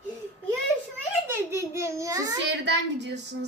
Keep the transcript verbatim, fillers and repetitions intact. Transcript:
Yarışmaya da dedim ya. Siz şehirden gidiyorsunuz.